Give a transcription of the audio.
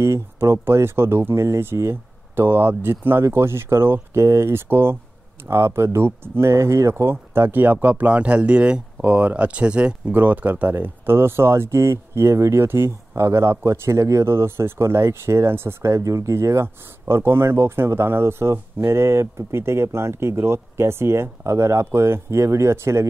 Proper इसको धूप मिलनी चाहिए। तो आप जितना भी कोशिश करो कि इसको आप धूप में ही रखो ताकि आपका प्लांट हेल्दी रहे और अच्छे से ग्रोथ करता रहे। तो दोस्तों आज की ये वीडियो थी, अगर आपको अच्छी लगी हो तो दोस्तों इसको like share and subscribe जरूर कीजिएगा और कमेंट बॉक्स में बताना दोस्तों मेरे पपीते के प्लांट की ग्रोथ कैसी है। अगर आपको ये वीडियो अच्छी लगी।